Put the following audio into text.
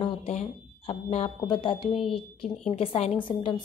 होते हैं। अब मैं आपको बताती हूँ ये इनके साइनिंग सिम्टम्स।